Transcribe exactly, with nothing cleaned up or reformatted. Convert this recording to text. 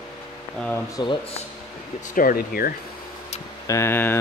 Um, so let's get started here. And